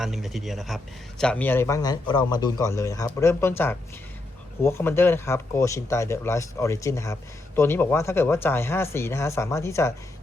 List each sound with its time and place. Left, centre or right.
0.0 s a man's voice: centre